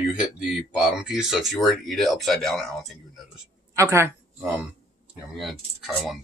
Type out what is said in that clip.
You hit the bottom piece, so if you were to eat it upside down, I don't think you would notice. Okay. Yeah, I'm gonna try one.